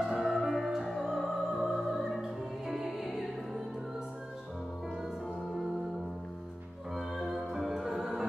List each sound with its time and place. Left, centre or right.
0.0 s music: centre
7.0 s music: centre